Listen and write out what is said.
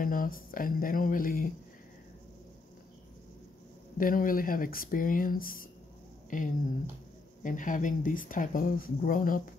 Enough, and they don't really have experience in having these type of grown-up.